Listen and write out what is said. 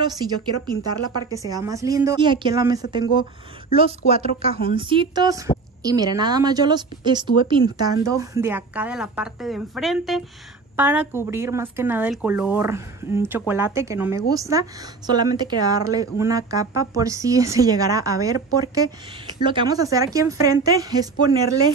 Si yo quiero pintarla para que sea más lindo. Y aquí en la mesa tengo los cuatro cajoncitos. Y miren, nada más yo los estuve pintando de acá de la parte de enfrente para cubrir más que nada el color chocolate que no me gusta. Solamente quería darle una capa por si se llegara a ver, porque lo que vamos a hacer aquí enfrente es ponerle.